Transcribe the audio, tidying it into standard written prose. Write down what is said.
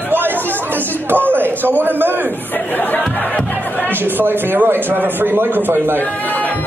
What is this? This is bollocks. I want to move. You should fight for your right to have a free microphone, mate.